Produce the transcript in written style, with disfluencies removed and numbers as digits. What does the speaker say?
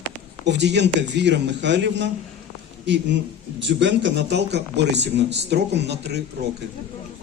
Овдієнка Віра Михайлівна і Дзюбенка Наталка Борисівна строком на 3 роки.